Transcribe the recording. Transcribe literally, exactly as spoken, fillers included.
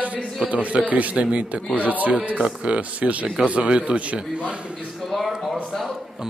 Потому что Кришна имеет такой же цвет, как свежие грозовые тучи.